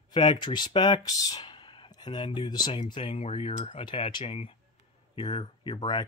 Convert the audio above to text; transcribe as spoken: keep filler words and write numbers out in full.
Factory specs, and then do the same thing where you're attaching your, your bracket.